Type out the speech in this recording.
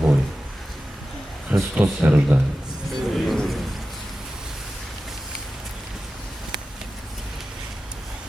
Мої. Христос ся рождає.